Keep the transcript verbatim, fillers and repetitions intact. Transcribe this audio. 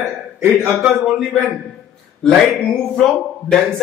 It occurs only when light move from denser.